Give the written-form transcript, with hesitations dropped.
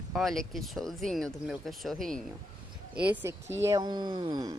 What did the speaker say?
Olha que showzinho do meu cachorrinho. Esse aqui é um.